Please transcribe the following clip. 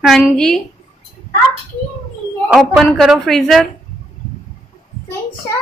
हाँ जी, ओपन करो फ्रीजर।